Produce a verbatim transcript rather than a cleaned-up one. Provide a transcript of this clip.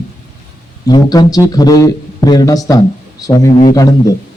युवकांचे खरे प्रेरणास्थान स्वामी विवेकानंद.